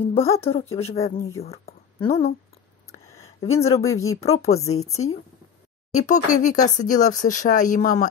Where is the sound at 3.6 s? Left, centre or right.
Centre.